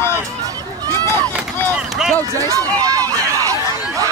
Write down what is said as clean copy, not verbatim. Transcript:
Go, Jason.